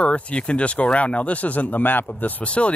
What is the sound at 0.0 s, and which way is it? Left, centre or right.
Speech, left.